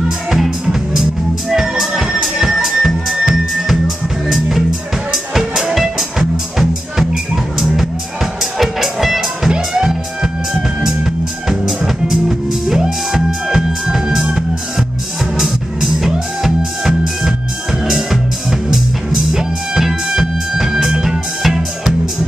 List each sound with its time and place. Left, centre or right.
0.3 s music: centre
15.3 s music: centre